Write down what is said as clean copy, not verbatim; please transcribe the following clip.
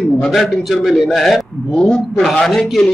Mother tincture में लेना है। भूख बढ़ाने के लिए।